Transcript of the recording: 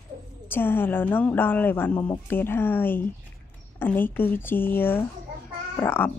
ចាឥឡូវហ្នឹងដល់អីវ៉ាន់មួយមុខទៀតហើយអានេះគឺជាប្រអប់។